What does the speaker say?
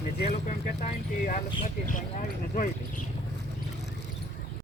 ને જે લોકો એમ કહેતા હોય ને કે એ હાલત નથી, તો અહીંયા આવીને જોઈ લે.